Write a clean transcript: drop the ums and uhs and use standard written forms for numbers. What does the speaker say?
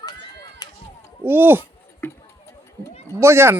อู้บ่ย่าน